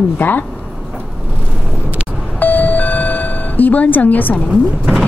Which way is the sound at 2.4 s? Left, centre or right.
Left.